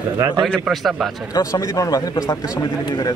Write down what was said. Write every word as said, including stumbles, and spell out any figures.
अहिले प्रस्ताव भएको छैन। र समिति बनाउनु भएको थियो प्रस्ताव, त्यो समितिले के गरेको?